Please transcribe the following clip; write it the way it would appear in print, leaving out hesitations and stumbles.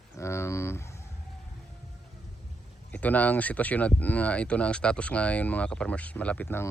Ito na ang sitwasyon na ito na ang status ngayon, mga ka-farmers. Malapit nang